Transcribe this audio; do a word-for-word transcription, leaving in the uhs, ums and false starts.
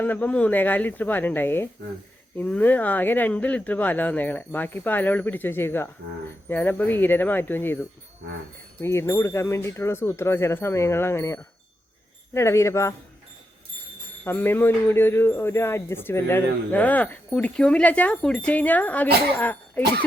വന്നപ്പോ മൂന്നേകാൽ ലിറ്റർ പാലുണ്ടായേ. ഇന്ന് ആകെ രണ്ട് ലിറ്റർ പാലാ വന്നേക്കണേ. ബാക്കി പാലവള് പിടിച്ചു വെച്ചേക്കുക. ഞാനപ്പോ വീരനെ മാറ്റുകയും ചെയ്തു. വീരിന് കൊടുക്കാൻ വേണ്ടിയിട്ടുള്ള സൂത്രം ചില സമയങ്ങളിൽ അങ്ങനെയാ. അല്ലേടാ വീരപ്പാ? അമ്മയും മോനും കൂടി ഒരു ഒരു അഡ്ജസ്റ്റ്മെന്റ് ആണ്. ആ, കുടിക്കുമില്ല അച്ഛാ. കുടിച്ചു കഴിഞ്ഞാ അകിട്ട് ഇടിച്ചു.